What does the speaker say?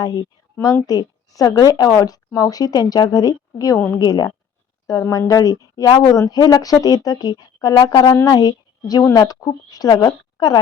नाही. मग ते सगळे अवॉर्ड्स मावशी त्यांच्या घरी घेऊन गेल्या. तर मंडळी, यावरून हे लक्षात येतं की कलाकारांनाही जीवनात खूप स्ट्रगल करावे.